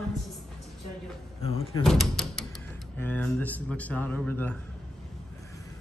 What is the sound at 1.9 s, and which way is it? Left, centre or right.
A man's voice, centre.